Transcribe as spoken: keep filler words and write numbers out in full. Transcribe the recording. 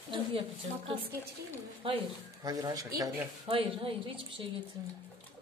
Kendi yapacak. Makas getireyim mi? Hayır. Hayır Ayşe, kendi. Hayır hayır, hiçbir şey getirme.